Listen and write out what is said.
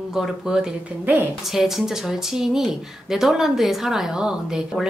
거를 보여드릴 텐데 제 진짜 절친이 네덜란드에 살아요. 근데 원래